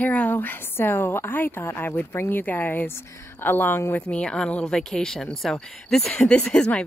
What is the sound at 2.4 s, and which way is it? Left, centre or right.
A woman's voice, left.